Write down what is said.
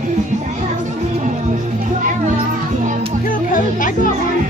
I got one.